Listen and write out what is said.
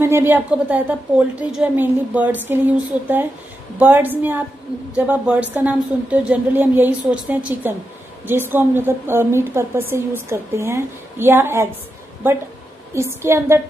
मैंने अभी आपको बताया था पोल्ट्री जो है मेनली बर्ड्स के लिए यूज होता है। बर्ड्स में आप जब आप बर्ड्स का नाम सुनते हो जनरली हम यही सोचते हैं चिकन, जिसको हम मतलब मीट पर्पज से यूज करते हैं, या एग्स। बट इसके अंदर।